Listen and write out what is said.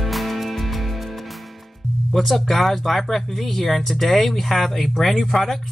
What's up guys, ViperFPV here, and today we have a brand new product